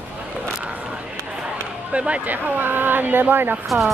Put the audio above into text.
บ๊ายบายเจ๊ฮาวานบ๊ายบายนะคะ